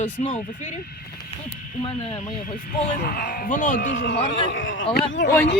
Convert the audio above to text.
Знову в ефірі. Тут у мене моє гольф-поле. Воно дуже гарне, але. О, ні!